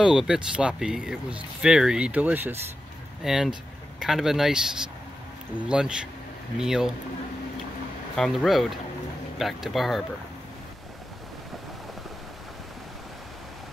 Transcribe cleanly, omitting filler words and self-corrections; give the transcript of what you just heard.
Oh, a bit sloppy, it was very delicious and kind of a nice lunch meal on the road back to Bar Harbor.